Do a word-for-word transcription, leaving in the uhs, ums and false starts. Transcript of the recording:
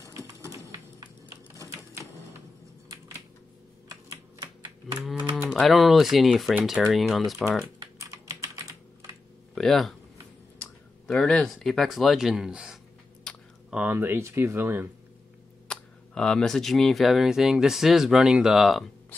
Mm, I don't really see any frame tearing on this part. But yeah, there it is, Apex Legends on the H P Pavilion. Uh, message me if you have anything. This is running the